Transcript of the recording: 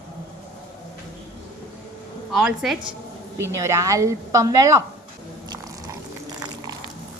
All set. പിന്നെ ഒരല്പം വെള്ളം.